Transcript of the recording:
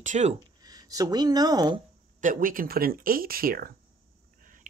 2. So we know that we can put an 8 here.